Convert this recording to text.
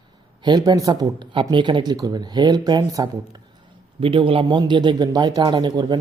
Help and support, আপনি এখানে click করবেন। Help and support, ভিডিওগুলো মন দিয়ে দেখবেন ভাই, টানাটানি করবেন।